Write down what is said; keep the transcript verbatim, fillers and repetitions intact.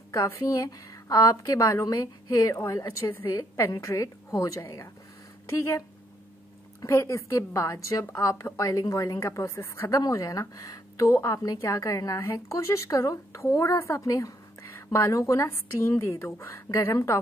काफ़ी हैं, आपके बालों में हेयर ऑयल अच्छे से पेनिट्रेट हो जाएगा, ठीक है। फिर इसके बाद जब आप ऑयलिंग वॉयलिंग का प्रोसेस ख़त्म हो जाए ना, तो आपने क्या करना है, कोशिश करो थोड़ा सा अपने बालों को ना स्टीम दे दो, गरम टॉप।